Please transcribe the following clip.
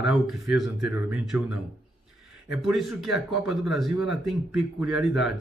O que fez anteriormente ou não. É por isso que a Copa do Brasil ela tem peculiaridades.